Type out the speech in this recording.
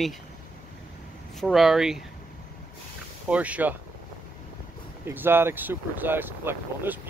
Ferrari, Porsche, exotic, super exotic, collectible. And this